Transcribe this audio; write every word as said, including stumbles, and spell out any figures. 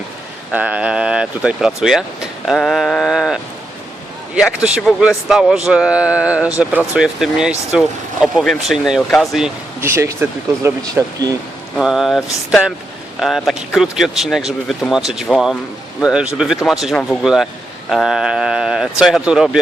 E, tutaj pracuję. E, jak to się w ogóle stało, że, że pracuję w tym miejscu, opowiem przy innej okazji. Dzisiaj chcę tylko zrobić taki e, wstęp, e, taki krótki odcinek, żeby wytłumaczyć wam, e, żeby wytłumaczyć wam w ogóle, e, co ja tu robię.